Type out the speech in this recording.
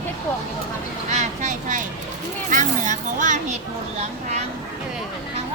เห็ดปวกอยู่ค่ะ ใช่ใช่ ทางเหนือเขาว่าเห็ดถั่วเหลืองทาง